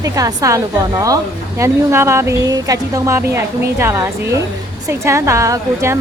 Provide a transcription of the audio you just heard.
တစ်ကစလို့ပေါ့နော်။ရန်သူမျိုး၅ပါးဘေးကကြီး၃ပါးဘေးကကင်းဝေးကြပါစေ။စိတ်ချမ်းသာကိုကျန်း။